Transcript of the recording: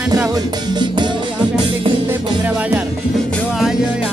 राहुल। तो यहाँ पे हम देख सकते हैं भोंगरा बाजार जो आज यहाँ।